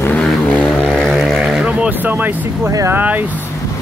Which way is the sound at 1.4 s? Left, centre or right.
Centre.